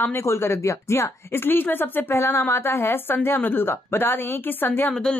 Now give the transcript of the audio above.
सामने खोलकर रख दिया। जी हाँ, इस लिस्ट में सबसे पहला नाम आता है संध्या मृदुल का। बता दें कि संध्या मृदुल।